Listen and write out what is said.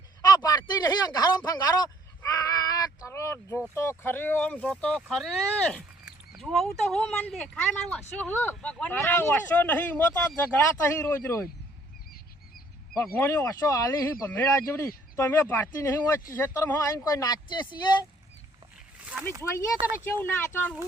આ ભારતી નહીં, અંગારો ફંગારો. આ તારો જોતો ખરી, આમ જોતો ખરી. જોવું તો હું મન દેખાય મારું હશો હું ભગવાન. તારા વશો નહીં, મો તો ઝઘડા થઈ રોજ રોજ. ભગવાનની વશો આલી હી ભમેડા જેવડી, તો અમે ભારતી નહીં હોય ક્ષેત્રમાં આવીને કોઈ નાચીએ છીએ? અમે જોઈએ તમે કેવું નાચો. હું.